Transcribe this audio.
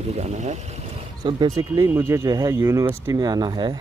मुझे जाना है। सो बेसिकली मुझे जो है यूनिवर्सिटी में आना है।